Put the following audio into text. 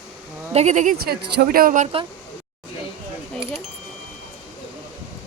দেখি দেখি, ছবিটা বার কর। এই যে।